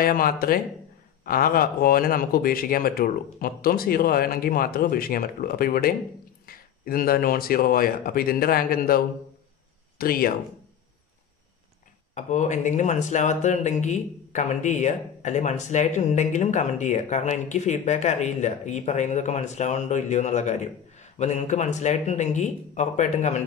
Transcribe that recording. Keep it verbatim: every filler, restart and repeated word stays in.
ആയാൽ മാത്രമേ ആ റോനെ നമുക്ക് ഉപേക്ഷിക്കാൻ പറ്റുള്ളൂ. മൊത്തം സീറോ ആണെങ്കിൽ മാത്രമേ ഉപേക്ഷിക്കാൻ പറ്റുള്ളൂ. അപ്പോൾ ഇവിടെയും ഇതെന്താ? നോൺ സീറോ ആയ. അപ്പോൾ ഇതിന്റെ റാങ്ക് എന്താവും? ത്രീ ആവും. അപ്പോൾ എന്തെങ്കിലും മനസ്സിലാവാത്തതുണ്ടെങ്കിൽ കമൻറ്റ് ചെയ്യുക, അല്ലെങ്കിൽ മനസ്സിലായിട്ടുണ്ടെങ്കിലും കമൻറ്റ് ചെയ്യുക. കാരണം എനിക്ക് ഫീഡ്ബാക്ക് അറിയില്ല ഈ പറയുന്നതൊക്കെ മനസ്സിലാവുന്നുണ്ടോ ഇല്ലയോ എന്നുള്ള കാര്യം. അപ്പോൾ നിങ്ങൾക്ക് മനസ്സിലായിട്ടുണ്ടെങ്കിൽ ഉറപ്പായിട്ടും കമൻറ്റ്.